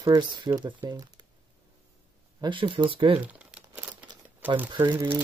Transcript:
First, feel the thing. Actually feels good. I'm pretty